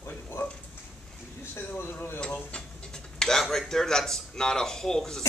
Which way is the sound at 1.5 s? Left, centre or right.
Left.